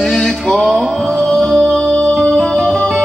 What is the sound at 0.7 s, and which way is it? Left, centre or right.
Music, centre.